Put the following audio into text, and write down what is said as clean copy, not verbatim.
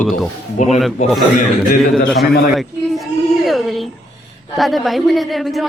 তো বোনের বক্তব্য নিয়ে যে যার স্বামী মারা তাদের ভাই বোনেদের।